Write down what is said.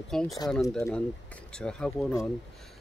공사하는 데는 저하고는.